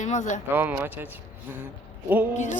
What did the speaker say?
Elmas ha. Tamam aç aç. Oo.